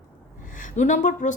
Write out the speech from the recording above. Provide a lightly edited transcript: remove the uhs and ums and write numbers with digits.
2 নম্বর প্রশ্ন।